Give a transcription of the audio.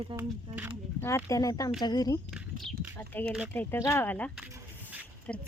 आत्या नाहीत आमच्या घरी, आत्या गेल्या तर इथं गावाला. तर.